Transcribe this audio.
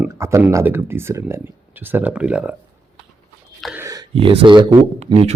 అతన్ని నా దగ్గర తీసుకురండి అని. చూసారా ప్రియులారా, యేసయ్యకు నీ